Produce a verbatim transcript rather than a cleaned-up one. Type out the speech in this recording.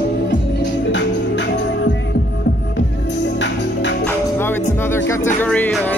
Now it's another category. Uh,